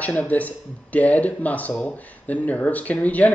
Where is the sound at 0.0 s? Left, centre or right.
Left.